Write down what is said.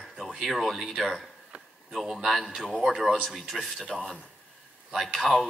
No hero leader, no man to order us, we drifted on. Like cows.